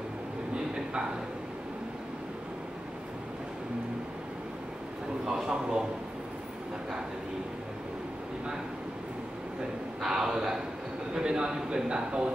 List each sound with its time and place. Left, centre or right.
5.2 s speech: centre
10.0 s a man's voice: centre